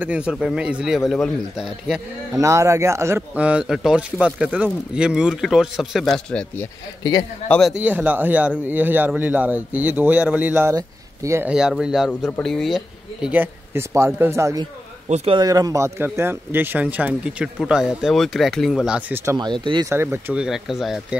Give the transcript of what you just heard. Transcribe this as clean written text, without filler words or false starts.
350 रुपये में easily available मिलता है, ठीक है। अनार आ गया। अगर टॉर्च की बात करते हैं तो ये म्यूर की टॉर्च सबसे बेस्ट रहती है, ठीक है। अब आती है ये हज़ार वाली लार आ जाती है, ये 2000 वाली लार है, ठीक है। 1000 वाली लार उधर पड़ी हुई है, ठीक है। ये स्पार्कल्स आ गई। उसके बाद अगर हम बात करते हैं ये सनशाइन की चिटपुट आ जाता है, वो क्रैकलिंग वाला सिस्टम आ जाता है, ये सारे बच्चों के क्रैकर्स आ जाते हैं।